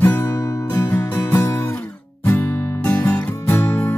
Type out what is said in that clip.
(no speech)